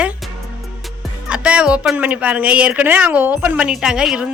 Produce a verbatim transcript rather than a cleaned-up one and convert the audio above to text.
அத்தை ஓப்பன் பண்ணி பாருங்க. ஏற்கனவே அவங்க ஓப்பன் பண்ணிட்டாங்க. இருந்து.